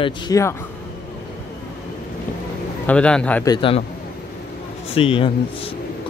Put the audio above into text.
7号，台北站台北站咯，是一。